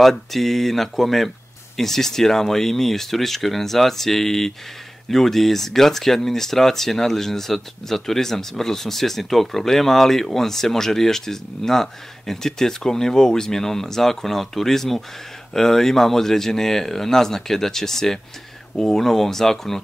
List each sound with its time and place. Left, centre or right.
0.0 s speech: centre